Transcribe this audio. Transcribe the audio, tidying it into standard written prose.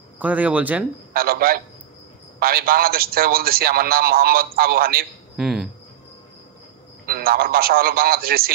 কোথা থেকে বলছেন? হ্যালো ভাই, আমি বাংলাদেশ থেকে বলতেছি। আমার নাম মোহাম্মদ আবু হানিফ। আমার বাসা হলো বাংলাদেশের।